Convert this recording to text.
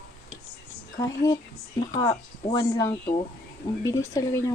Kahit naka-1 lang to, ang bilis talaga niya.